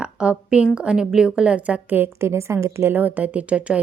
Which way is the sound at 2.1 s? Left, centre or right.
Right.